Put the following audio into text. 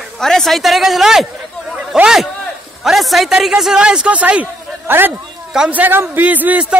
अरे सही तरीके से लो ओए, अरे सही तरीके से लो इसको सही। अरे कम से कम 20-20 तो।